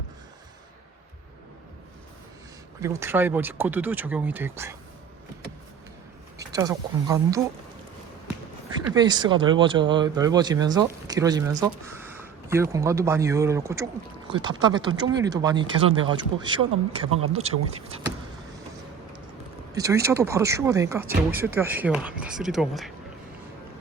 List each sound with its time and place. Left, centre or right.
2.8 s speech: centre
6.4 s speech: centre
9.0 s speech: centre
19.7 s speech: centre